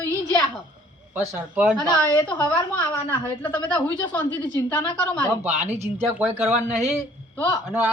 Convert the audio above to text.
ઈ જ્યાં હ. પણ સરપંચ અને એ તો હવારમાં આવવાના હોય, એટલે તમે તો હુઈ જો શાંતિથી, ચિંતા ના કરો મારી. પણ બાની ચિંતા કોઈ કરવાની નહીં. તો અને.